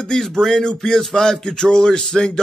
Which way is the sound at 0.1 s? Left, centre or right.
Centre.